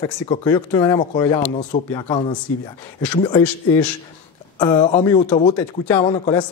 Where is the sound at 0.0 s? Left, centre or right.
Centre.